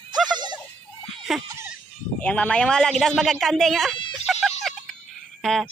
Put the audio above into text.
Yang mama yang wala gidas bagag kanding ah. Ha.